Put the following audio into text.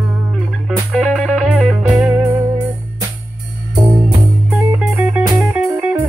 (no speech)